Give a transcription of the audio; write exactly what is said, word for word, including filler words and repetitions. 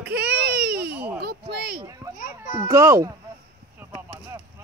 Okay. Go play. Go.